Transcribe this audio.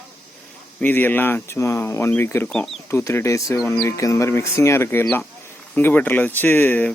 மீதி எல்லாம் சும்மா 1 வீக் இருக்கும். 2-3 டேஸு 1 வீக் இந்த மாதிரி மிக்சிங்காக இருக்குது. எல்லாம் இன்குபேட்டரில் வச்சு.